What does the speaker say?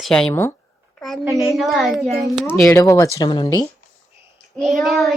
అధ్యాయము 12వ అధ్యాయము 7వ వచనము నుండి. 7వ.